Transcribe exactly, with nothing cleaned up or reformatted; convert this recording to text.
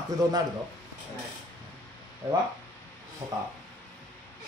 クドナルド。これはとか。